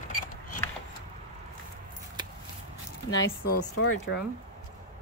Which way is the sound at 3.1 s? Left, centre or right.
Left.